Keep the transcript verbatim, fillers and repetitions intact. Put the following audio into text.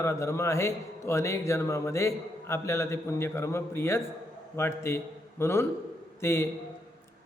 धर्म आहे तो अनेक जन्मामध्ये आपल्याला ते पुण्यकर्म प्रियच वाटते. म्हणून ते.